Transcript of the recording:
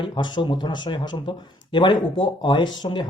হর্ষ মধ্যনস্বয় হসন্ত। এবারে উপ অয়ের সঙ্গে।